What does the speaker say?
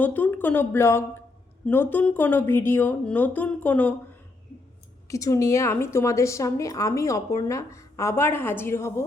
নতুন কোনো ব্লগ, নতুন কোনো ভিডিও, নতুন কোনো কিছু নিয়ে আমি তোমাদের সামনে, আমি অপর্ণা আবার হাজির হব।